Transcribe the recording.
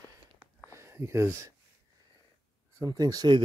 Because some things say